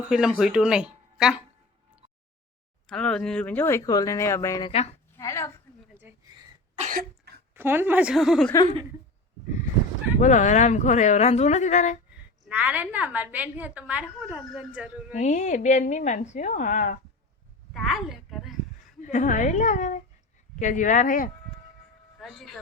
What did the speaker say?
Film ખૂટ્યું નહીં કા? હાલો નીરુબેન, જો એક ખોલીને આવ્યા બાઈને કા. હેલો, ફોનમાં જઈ. ફોનમાં જાઉં કા? બોલો, હરામ ખોરે, રાંધવું નથી તારે? ના રે ના, મારી બેન છે તો મારે શું રાંધવાની જરૂર હોય? હે બેન મીમાન છે હો, હા. ચાલે કરે. હા, એટલે કરે કે હજી વાર હે. હજી તો.